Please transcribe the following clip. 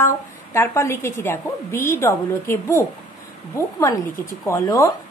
তারপর লিখেছি দেখো BOOK বুক, বুক মানে লিখেছি কলম।